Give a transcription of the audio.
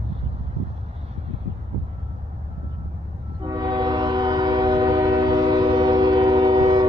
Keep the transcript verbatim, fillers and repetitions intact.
(no speech)